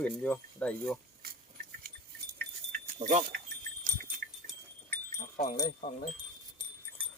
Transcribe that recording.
พื้นอยู่ได้อยู่ บักล็อก เอาของเลยของเลย